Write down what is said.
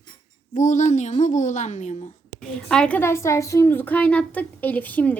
Buğulanıyor mu, buğulanmıyor mu? Arkadaşlar, suyumuzu kaynattık. Elif şimdi